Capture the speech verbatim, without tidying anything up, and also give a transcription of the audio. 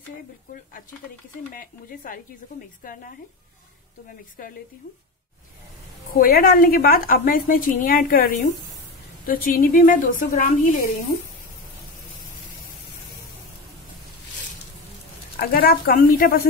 इसे बिल्कुल अच्छी तरीके से मैं मुझे सारी चीज़ों को मिक्स करना है, तो मैं मिक्स कर लेती हूँ। खोया डालने के बाद अब मैं इसमें चीनी ऐड कर रही हूँ। तो चीनी भी मैं दो सौ ग्राम ही ले रही हूँ। अगर आप कम मीठा पसंद